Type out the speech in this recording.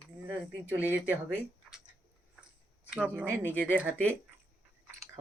একদিন না একদিন চলে যেতে হবে, সেই জন্যে নিজেদের হাতে।